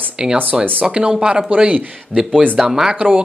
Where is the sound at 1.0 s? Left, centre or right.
Right.